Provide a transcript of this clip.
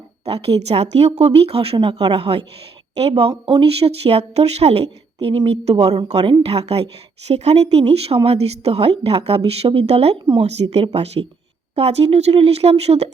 তাকে জাতীয় কবি ঘোষণা করা হয় এবং 1976 সালে তিনি মৃত্যুবরণ করেন ঢাকায়। সেখানে তিনি সমাধিস্থ হয় ঢাকা বিশ্ববিদ্যালয়ের মসজিদের পাশে। কাজী নজরুল ইসলাম শুধু